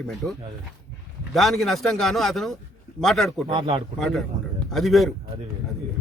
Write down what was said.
దానికి నష్టం గాను అతను మాట్లాడుకుంటాడు. అది వేరు. అది వేరు.